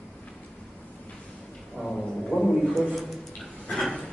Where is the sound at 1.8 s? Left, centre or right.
Centre.